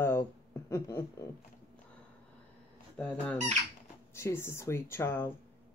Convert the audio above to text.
But she's a sweet child.